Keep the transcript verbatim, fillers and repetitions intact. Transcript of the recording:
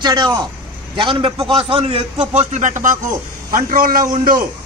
జగన్ మెప్పు కోసం నువ్వు ఎక్కువ పోస్టులు పెట్టబాకు, కంట్రోల్లో ఉండు.